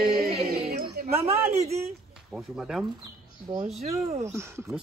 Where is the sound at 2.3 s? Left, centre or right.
Centre.